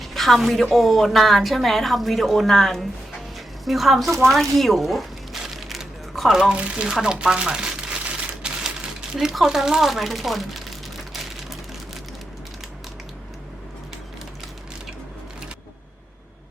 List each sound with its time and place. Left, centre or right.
0.0 s a woman's voice: centre
3.3 s a sound: centre
6.5 s speech: centre
8.4 s typewriter: centre
9.1 s a woman's voice: centre